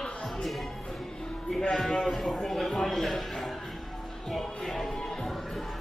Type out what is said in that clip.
We have a full.